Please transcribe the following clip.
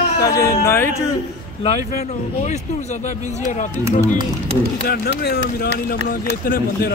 تے جیہڑی نائٹ لائف ہے نا، او اس تو بھی زیادہ بزی ہے۔ راتی تساں کی اتھا لنگھنے نا بھی راہ نہیں لبنا کہ اتنے بندے۔